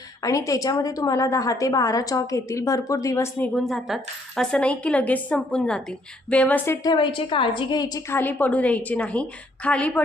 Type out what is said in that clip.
आणि त्याच्यामध्ये तुम्हाला 10 ते 12 चॉक येतील. भरपूर दिवस निघून जातात, असं नाही की लगेच संपून जातील. व्यवस्थित ठेवायची, काळजी घ्यायची, खाली पडू द्यायची नाही. खाली.